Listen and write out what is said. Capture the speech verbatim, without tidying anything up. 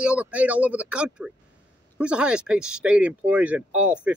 Overpaid all over the country. Who's the highest paid state employees in all fifty?